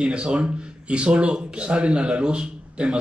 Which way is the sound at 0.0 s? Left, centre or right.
Right.